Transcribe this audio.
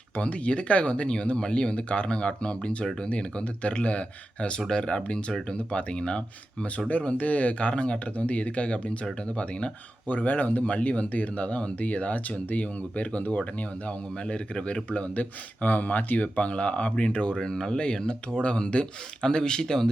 இப்போ வந்து எதுக்காக வந்து நீ வந்து மல்லியை வந்து காரணம் காட்டணும் அப்படின்னு சொல்லிட்டு வந்து எனக்கு வந்து தெரில சுடர் அப்படின்னு சொல்லிட்டு வந்து பார்த்தீங்கன்னா, நம்ம சுடர் வந்து காரணம் காட்டுறது வந்து எதுக்காக அப்படின்னு சொல்லிட்டு வந்து பார்த்தீங்கன்னா, ஒரு வேளை வந்து மல்லி வந்து இருந்தால் தான் வந்து ஏதாச்சும் வந்து இவங்க பேருக்கு வந்து உடனே வந்து அவங்க மேலே இருக்கிற வெறுப்பில் வந்து மாற்றி வைப்பாங்களா அப்படின்ற ஒரு நல்ல எண்ணத்தோடு வந்து அந்த விஷயத்தை வந்து.